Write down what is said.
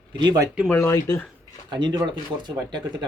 പിന്നെ ഈ വറ്റും വെള്ളമായിട്ട് കഞ്ഞിന്റെ വെള്ളത്തിൽ കുറച്ച് വറ്റൊക്കെ ഇട്ടിട്ട്.